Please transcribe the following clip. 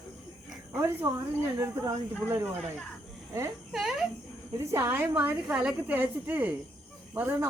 അവർ ചോറിന് എടുത്ത് കളഞ്ഞിട്ട് പിള്ളേർ പാടായി. ഒരു ചായ മാറി കലക്ക് തേച്ചിട്ട് പറയണ.